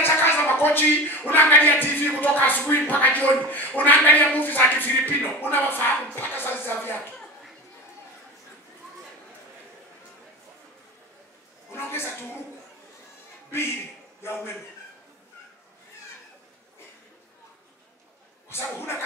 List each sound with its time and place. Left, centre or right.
0.0 s speech: left
11.7 s a sound: left
18.5 s speech: left